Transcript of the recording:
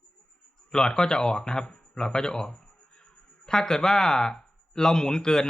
หลอดก็จะออกนะครับ หลอดก็จะออก ถ้าเกิดว่าเราหมุนเกิน